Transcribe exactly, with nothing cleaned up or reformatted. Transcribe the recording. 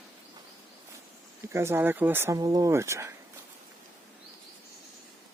І казали, коло Самоловича.